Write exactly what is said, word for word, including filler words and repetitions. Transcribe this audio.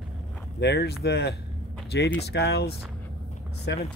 There's the J D Skiles seventeen.